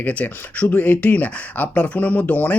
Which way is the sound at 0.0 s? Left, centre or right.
Left.